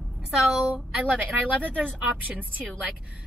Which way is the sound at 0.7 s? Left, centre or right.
Right.